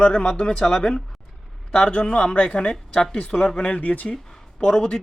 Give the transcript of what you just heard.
সোলারের মাধ্যমে চালাবেন, তার জন্য আমরা এখানে 4টি সোলার প্যানেল দিয়েছি। পরবর্তী।